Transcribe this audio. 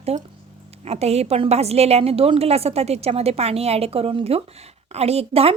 आता हे पण भाजलेले आणि 2 ग्लास आता त्याच्यामध्ये पाणी ॲड करून घेऊ आणि एक 10.